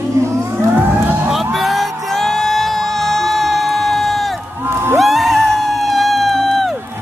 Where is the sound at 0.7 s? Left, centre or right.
Right.